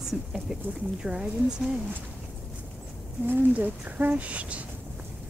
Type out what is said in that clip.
Some epic looking dragons, hey? And a crashed